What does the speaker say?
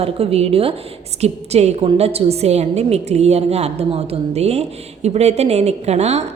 వరకు video skip చేయకుండా చూసేయండి, మీకు క్లియర్గా అర్థమవుతుంది. ఇప్పుడైతే నేను ఇక్కడ